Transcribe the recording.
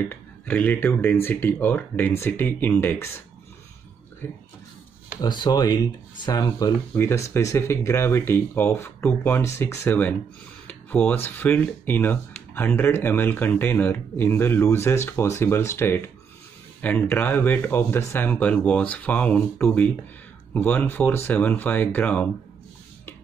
Relative density or density index. Okay. A soil sample with a specific gravity of 2.67 was filled in a 100 ml container in the loosest possible state, and dry weight of the sample was found to be 1475 gram.